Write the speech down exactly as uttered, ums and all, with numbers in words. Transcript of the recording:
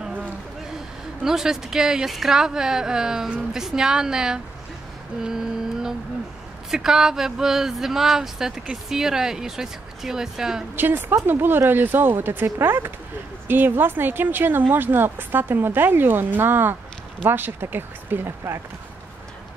Ну, щось таке яскраве, весняне, ну, цікаве, бо зима все-таки сіра і щось хотілося. Чи не складно було реалізовувати цей проект? І, власне, яким чином можна стати моделлю на ваших таких спільних проектах?